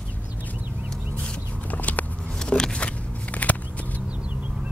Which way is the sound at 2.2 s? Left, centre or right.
Centre.